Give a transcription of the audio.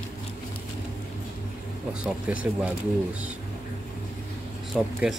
Oh, softcase-nya bagus. Softcase.